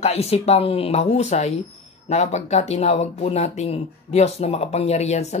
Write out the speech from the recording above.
Kaisipang mahusay na kapag ka tinawag po nating Diyos na makapangyarihan sa